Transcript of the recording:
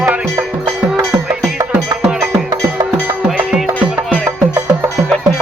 பெருமானுக்கு, வைத்தீஸ்வர பெருமானுக்கு, வைத்தீஸ்வர பெருமானுக்கு. வெற்றி.